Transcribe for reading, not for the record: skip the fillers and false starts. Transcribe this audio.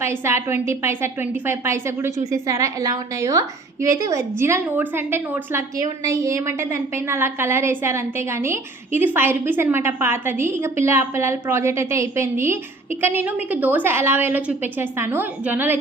పైసా, 20 పైసా, 25 పైసా కూడా చూసేసారా ఎలా ఉన్నాయో. ఇవైతే ఒరిజినల్ నోట్స్ అంటే నోట్స్ లాగే ఉన్నాయి. ఏమంటే దానిపైన అలా కలర్ వేసారు అంతేగాని. ఇది 5 రూపీస్ అనమాట పాతది. ఇంకా పిల్లల ప్రాజెక్ట్ అయితే అయిపోయింది. ఇక్కడ నేను మీకు దోశ ఎలా వేయాలో చూపించేస్తాను. జొన్నలు.